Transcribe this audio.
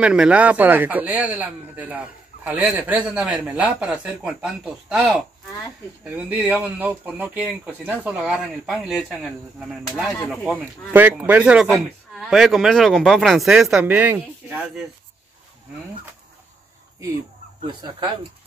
Mermelada para que jalea de la jalea de fresa, una mermelada para hacer con el pan tostado. Ah, sí. Algún día, digamos, no, por no quieren cocinar, solo agarran el pan y le echan la mermelada y se lo comen. Puede comérselo con pan francés también. Gracias. Y pues acá.